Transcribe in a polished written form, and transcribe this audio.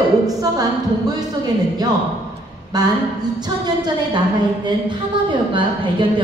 옥서간 동굴 속에는요, 12,000년 전에 남아있는 판화별가 발견되어.